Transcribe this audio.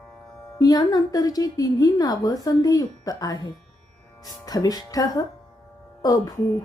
यानंतरची तिन्ही नावं संधियुक्त आहेत. स्थविष्ठ, अभूः.